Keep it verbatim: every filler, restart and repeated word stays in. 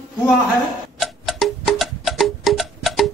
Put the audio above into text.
हुआ है।